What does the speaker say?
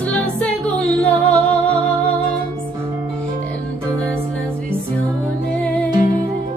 Los segundos, en todas las visiones.